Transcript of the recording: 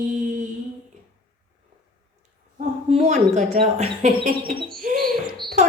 โอ้ ม่วนก่อเจ้า เท่า